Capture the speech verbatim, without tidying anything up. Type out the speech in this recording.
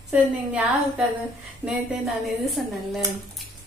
சரி, நீங்க ஞாபகம் இருக்காது. நேத்தே நான் இது சொன்னேன்ல.